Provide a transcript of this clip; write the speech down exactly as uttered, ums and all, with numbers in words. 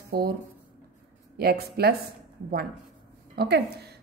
Four x plus one. Okay.